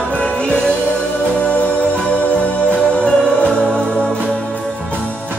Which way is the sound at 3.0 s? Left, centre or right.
Centre.